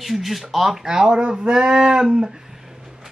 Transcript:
You just opt out of them?